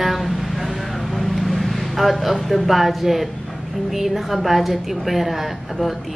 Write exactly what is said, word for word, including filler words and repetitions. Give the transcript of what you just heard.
Out of the budget. Hindi naka-budget yung pera about.